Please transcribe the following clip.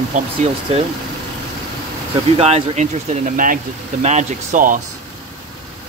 Pump seals too. So if you guys are interested in the magic sauce,